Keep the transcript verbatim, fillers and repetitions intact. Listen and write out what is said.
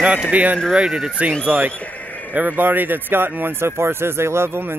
Not to be underrated, it seems like. Everybody that's gotten one so far says they love them. And